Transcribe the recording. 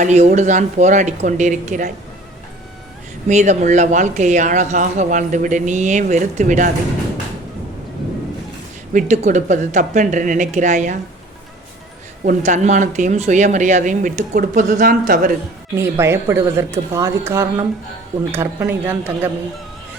வலியோடு தான் போராடி கொண்டிருக்கிறாய். மீதமுள்ள வாழ்க்கையை அழகாக வாழ்ந்துவிடு. நீயே வெறுத்து விடாதே. விட்டு கொடுப்பது தப்பென்று நினைக்கிறாயா? உன் தன்மானத்தையும் சுயமரியாதையும் விட்டு கொடுப்பதுதான் தவறு. நீ பயப்படுவதற்கு பாதி காரணம் உன் கற்பனை தான் தங்கமே.